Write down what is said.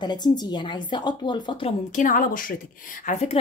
30 دقيقة، أنا عايزاه أطول فترة ممكنة على بشرتك. على فكرة.